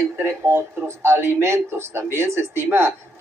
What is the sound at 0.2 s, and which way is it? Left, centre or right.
Speech, right.